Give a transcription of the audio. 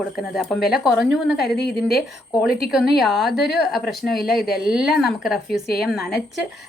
കൊടുക്കുന്നത്. അപ്പം വില കുറഞ്ഞു എന്ന് കരുതി ഇതിന്റെ ക്വാളിറ്റിക്കൊന്നും യാതൊരു പ്രശ്നവുമില്ല. ഇതെല്ലാം നമുക്ക് റഫ്യൂസ് ചെയ്യാം. നനച്ച്